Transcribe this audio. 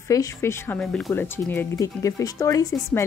Fish हमें बिल्कुल अच्छी नहीं लगी थी क्योंकि फ़िश थोड़ी सी स्मेल।